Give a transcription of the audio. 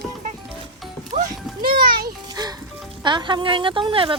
เหนื่อย อ่ะทำงานก็ต้องเหนื่อยแบบ